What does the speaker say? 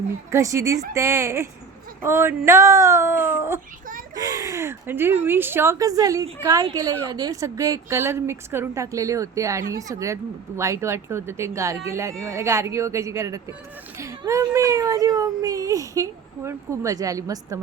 मी कशी दिसते? Oh no! म्हणजे मी शॉकच झाली, काय केलं याने. सगळे कलर मिक्स करून टाकलेले होते आणि सगळ्यात वाईट वाटलं होतं ते गार्गीला आणि मला. गार्गी हो कशी करणार ते, मम्मी, माझी मम्मी. पण खूप मजा आली, मस्त.